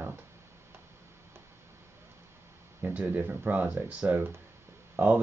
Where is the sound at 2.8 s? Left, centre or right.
Right.